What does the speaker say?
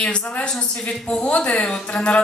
І в залежності від погоди, от тренера.